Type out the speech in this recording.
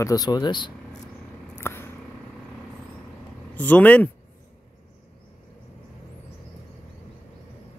The sources. Zoom in.